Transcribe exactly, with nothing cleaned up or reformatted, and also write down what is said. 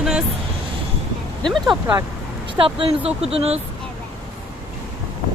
Değil mi Toprak? Kitaplarınızı okudunuz. Evet.